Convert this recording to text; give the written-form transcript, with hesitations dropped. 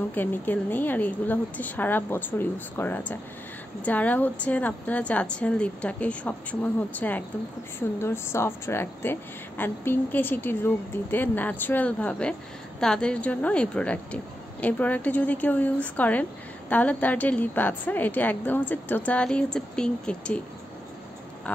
Chemical নেই, আর এগুলো হচ্ছে সারা বছর ইউজ করা যায়। যারা হচ্ছেন আপনারা চাচ্ছেন লিপটাকে সবসময় হচ্ছে একদম খুব সুন্দর সফট রাখতে অ্যান্ড পিঙ্কিশ একটি লুক দিতে ন্যাচারালভাবে, তাদের জন্য এই প্রোডাক্টটি। এই প্রোডাক্টটি যদি কেউ ইউজ করেন তাহলে তার যে লিপ আছে এটি একদম হচ্ছে টোটালি হচ্ছে পিঙ্ক একটি।